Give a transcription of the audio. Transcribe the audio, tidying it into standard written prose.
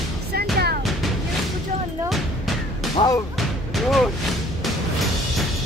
Sundown. Quiero escuchar, ¿no? Vamos.